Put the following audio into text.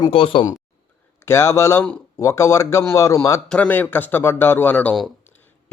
కోసం కేవలం ఒక వర్గం వారు మాత్రమే కష్టపడ్డారు అనడం.